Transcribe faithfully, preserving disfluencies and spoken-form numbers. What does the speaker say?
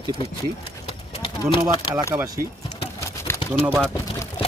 ফিরছি। ধন্যবাদ এলাকাবাসী, ধন্যবাদ।